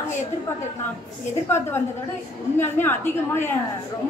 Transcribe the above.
நான் எதிர்பார்த்து வந்ததோட உண்மையாலுமே அதிகமாக ரொம்ப.